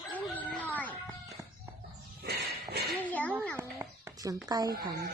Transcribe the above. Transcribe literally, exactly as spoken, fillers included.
หน่อย ไม่เยอะหน่อย เสียงไก่ค่ะ